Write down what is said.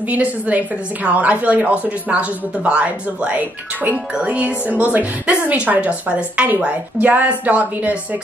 Venus is the name for this account. I feel like it also just matches with the vibes of like twinkly symbols. Like, this is me trying to justify this anyway. Yes, dot Venus.